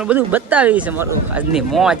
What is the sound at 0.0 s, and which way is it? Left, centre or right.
Speech, centre.